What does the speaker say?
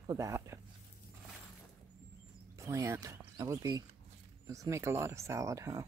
For that plant. That would make a lot of salad, huh?